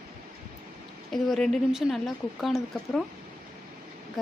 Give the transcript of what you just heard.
இது ஒரு 2 நிமிஷம் நல்லா குக் ஆனதுக்கப்புறம்.